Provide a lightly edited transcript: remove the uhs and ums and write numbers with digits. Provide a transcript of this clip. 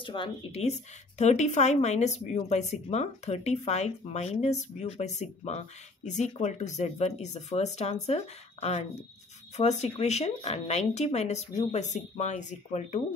One, it is 35 minus mu by sigma, 35 minus mu by sigma is equal to Z1 is the first answer and first equation, and 90 minus mu by sigma is equal to